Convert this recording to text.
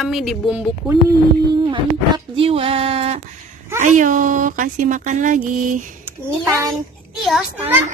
Kami di bumbu kuning, mantap jiwa. Ayo kasih makan lagi. Ini tan. Iya.